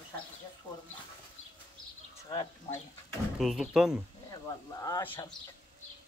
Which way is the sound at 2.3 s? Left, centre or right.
Centre.